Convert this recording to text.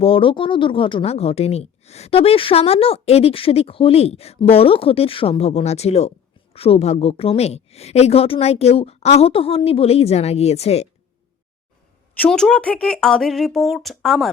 বড় কোনো দুর্ঘটনা ঘটেনি। তবে সামান্য এদিক সেদিক হলেই বড় ক্ষতির সম্ভাবনা ছিল। সৌভাগ্যক্রমে এই ঘটনায় কেউ আহত হননি বলেই জানা গিয়েছে। চুঁচুড়া থেকে আদের রিপোর্ট, আমার।